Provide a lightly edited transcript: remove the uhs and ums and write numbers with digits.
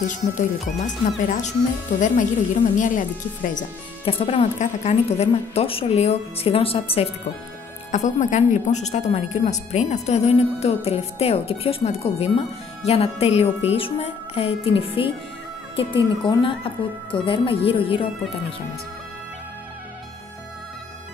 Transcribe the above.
Το υλικό μας, να περάσουμε το δέρμα γύρω-γύρω με μια λεαντική φρέζα. Και αυτό πραγματικά θα κάνει το δέρμα τόσο λίο, σχεδόν σαν ψεύτικο. Αφού έχουμε κάνει λοιπόν σωστά το μανικιούρ μας πριν, αυτό εδώ είναι το τελευταίο και πιο σημαντικό βήμα για να τελειοποιήσουμε την υφή και την εικόνα από το δέρμα γύρω-γύρω από τα νύχια μας.